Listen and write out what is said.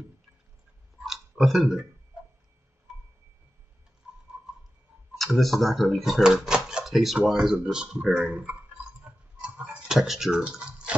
A Thin Mint. And this is not going to be compared taste-wise, I'm just comparing texture.